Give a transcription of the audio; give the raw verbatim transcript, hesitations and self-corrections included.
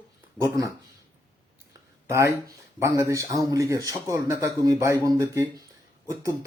ঘটনা। তাই বাংলাদেশ আওয়ামী লীগের সকল নেতাকর্মী ভাই বোনদেরকে অত্যন্ত।